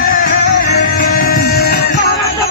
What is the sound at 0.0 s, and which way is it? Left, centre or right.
Music, left.